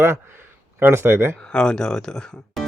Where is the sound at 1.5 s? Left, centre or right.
Centre.